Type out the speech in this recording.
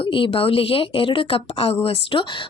ಈ ಬೌಲಿಗೆ 2 ಕಪ್ ಆಗುವಷ್ಟು.